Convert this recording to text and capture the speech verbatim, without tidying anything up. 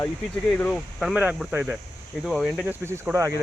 ಇತ್ತೀಚೆಗೆ ಇದು ಕಣ್ಮರೆ ಆಗ್ಬಿಡ್ತಾ ಇದೆ. ಇದು ಎಂಡೇಂಜರ್ ಸ್ಪೀಸೀಸ್ ಕೂಡ ಆಗಿದೆ.